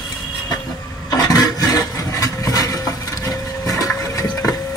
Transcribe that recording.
(no speech)